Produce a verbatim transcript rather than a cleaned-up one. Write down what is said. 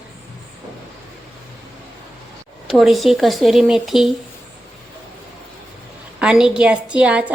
थोडीशी कसुरी मेथी आणि गॅसची आच.